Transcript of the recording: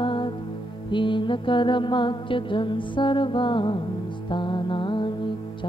Hina karma tyajan sarvam sthanani.